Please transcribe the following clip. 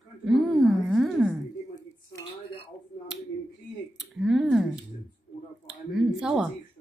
Sauer.